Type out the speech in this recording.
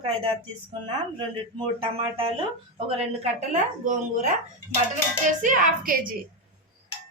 ఐదారు తీసుకున్నాం, 2-3 టమాటాలు, ఒక 2 కట్టల గోంగూర, మటన్ వచ్చేసి హాఫ్ కేజీ.